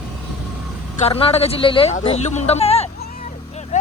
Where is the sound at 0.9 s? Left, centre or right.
Centre.